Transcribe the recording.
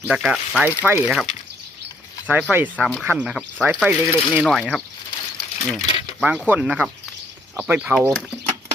แล้วก็สายไฟนะครับ สายไฟสำคัญนะครับ สายไฟเล็กๆน้อยๆนะครับ นี่บางคนนะครับ เอาไปเผา